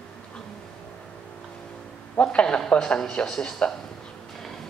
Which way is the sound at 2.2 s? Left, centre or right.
Left.